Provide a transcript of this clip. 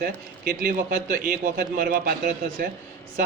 કેટલી વખત? તો એક વખત મળવા પાત્ર થશે.